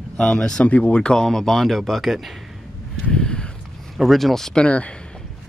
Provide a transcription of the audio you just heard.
As some people would call them, a Bondo bucket. Original spinner.